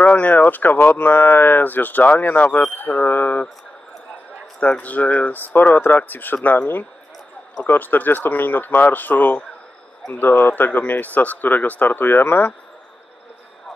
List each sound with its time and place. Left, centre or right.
0.0 s speech: left
4.6 s speech: left